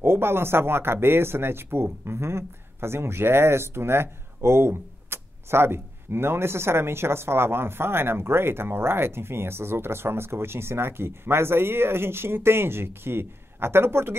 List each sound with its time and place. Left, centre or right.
0.0 s speech: right